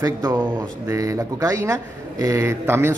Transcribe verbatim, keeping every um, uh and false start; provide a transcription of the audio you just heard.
Efectos de la cocaína. Eh, también.